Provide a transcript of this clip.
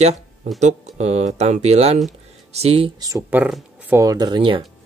Ya, untuk tampilan si super foldernya.